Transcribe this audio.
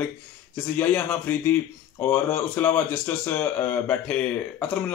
जैसे याह्या अफरीदी और उसके अलावा जस्टिस बैठे अतहर।